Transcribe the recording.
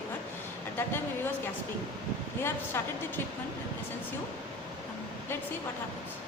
At that time, baby was gasping. We have started the treatment at SNCU. Let's see what happens.